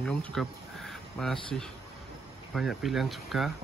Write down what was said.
Juga masih banyak pilihan juga.